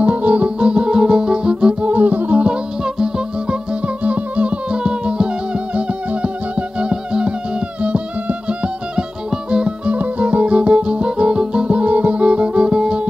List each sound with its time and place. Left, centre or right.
0.0 s music: right
1.9 s music: right
2.4 s music: right
3.8 s music: right
7.8 s music: right
9.8 s music: right; by 13.0 s centre